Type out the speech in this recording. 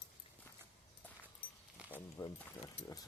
Pan w wędkach jest.